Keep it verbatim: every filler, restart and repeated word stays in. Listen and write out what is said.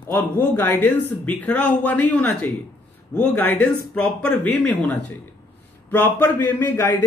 और वो गाइडेंस बिखरा हुआ नहीं होना चाहिए, वो guidance proper way में होना चाहिए। प्रॉपर वे में गाइडेंस।